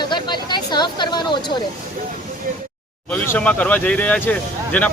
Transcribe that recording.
નગરપાલિકાએ સાફ કરવાનો ઓછો રહે. ભવિષ્યમાં કરવા જઈ રહ્યા છે, જેના.